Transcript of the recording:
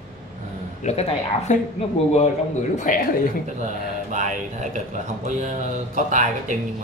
Là cái tay ảo ấy, nó quơ quơ trong người nó khỏe liền. Tức là bài thái cực là không có tay có chân nhưng mà.